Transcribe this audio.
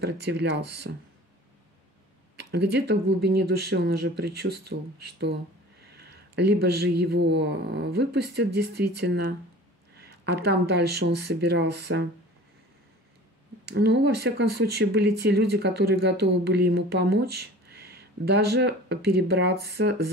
Сопротивлялся. Где-то в глубине души он уже предчувствовал, что либо же его выпустят действительно, а там дальше он собирался. Ну, во всяком случае, были те люди, которые готовы были ему помочь, даже перебраться.